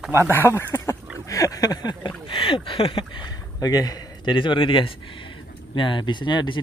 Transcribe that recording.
Mantap. Oke, jadi seperti ini guys. Nah, biasanya di sini.